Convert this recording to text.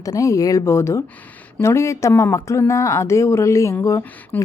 ಅಂತಲೇ ಹೇಳ್ಬೋದು. ನೋಡಿ, ತಮ್ಮ ಮಕ್ಕಳನ್ನ ಅದೇ ಊರಲ್ಲಿ ಹೆಂಗೋ.